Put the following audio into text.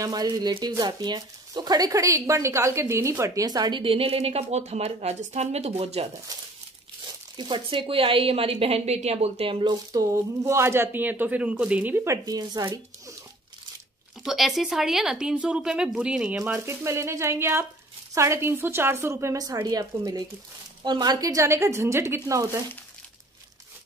हमारे रिलेटिव्स आती हैं तो खड़े खड़े एक बार निकाल के देनी पड़ती है साड़ी। देने लेने का बहुत हमारे राजस्थान में तो बहुत ज्यादा है कि फट से कोई आई, हमारी बहन बेटियां बोलते हैं हम लोग, तो वो आ जाती हैं तो फिर उनको देनी भी पड़ती है साड़ी। तो ऐसी साड़ी है ना 300 रुपये में बुरी नहीं है। मार्केट में लेने जाएंगे आप 350-400 रुपये में साड़ी आपको मिलेगी। और मार्केट जाने का झंझट कितना होता है।